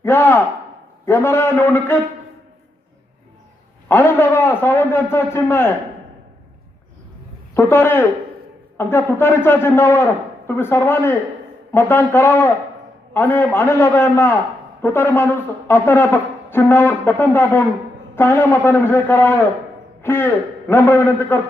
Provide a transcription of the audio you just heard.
या येणाऱ्या निवडणुकीत अनिलदादा सावंत यांचं चिन्ह आहे तुतारी, आणि त्या तुतारीच्या चिन्हावर तुम्ही सर्वांनी मतदान करावं आणि अनिलदादा यांना तुतारी माणूस असणाऱ्या चिन्हावर बटन दाबून चांगल्या मताने विजय करावं ही नम्र विनंती करतो.